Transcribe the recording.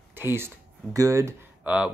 Taste good.